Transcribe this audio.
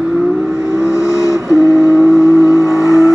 (no speech)